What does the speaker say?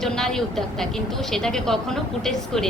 নারী উদ্যোক্তা, কিন্তু সেটাকে কখনো ফুটেজ করি।